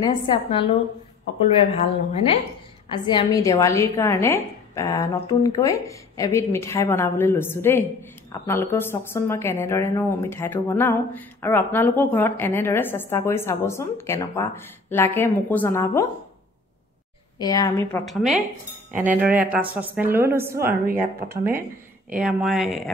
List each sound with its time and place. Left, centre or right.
0.0 s a woman's voice: centre
17.4 s a woman's voice: centre
21.2 s speech: right
22.1 s a woman's voice: centre